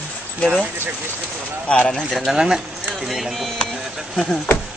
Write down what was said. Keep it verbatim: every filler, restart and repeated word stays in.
Bebe? Ara na, dira lang lang na. Pinilang ko.